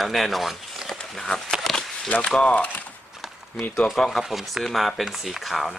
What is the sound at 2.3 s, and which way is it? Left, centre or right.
Speech, centre.